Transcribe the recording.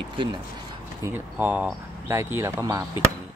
ขึ้นนะทีนี้พอได้ที่เราก็มาปิดตรงนี้